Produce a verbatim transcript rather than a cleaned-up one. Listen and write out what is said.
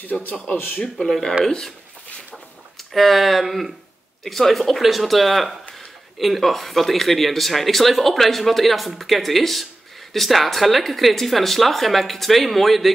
Ziet dat toch al super leuk uit. Um, ik zal even oplezen wat de, in, oh, wat de ingrediënten zijn. Ik zal even oplezen wat de inhoud van het pakket is. Er staat: ga lekker creatief aan de slag en maak je twee mooie.